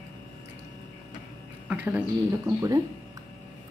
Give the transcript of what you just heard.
আঠা লাগিয়ে এরকম করে।